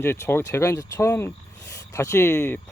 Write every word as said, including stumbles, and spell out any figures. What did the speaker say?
이제 저 제가 이제 처음 다시.